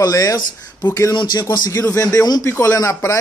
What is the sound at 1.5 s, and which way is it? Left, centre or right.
Speech, left.